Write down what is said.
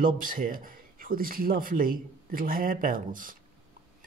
Lobs here, you've got these lovely little harebells.